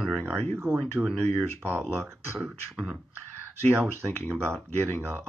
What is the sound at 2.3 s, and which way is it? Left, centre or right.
Beatboxing, centre.